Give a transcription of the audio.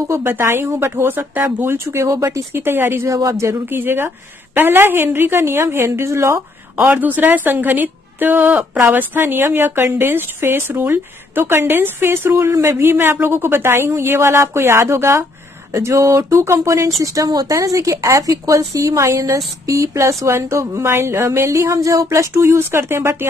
को बताई हूँ, बट हो सकता है भूल चुके हो, बट इसकी तैयारी जो है वो आप जरूर कीजिएगा। पहला है हेनरी का नियम, हेनरीज लॉ, और दूसरा है संघनित प्रावस्था नियम या condensed phase rule. तो condensed phase rule में भी मैं आप लोगों को बताई हूँ, ये वाला आपको याद होगा, जो two component system होता है ना, जैसे कि F equal C minus P plus 1, तो मेनली हम जो है वो +2 यूज करते हैं, बट।